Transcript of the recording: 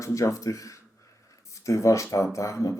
Udział w tych warsztatach. No.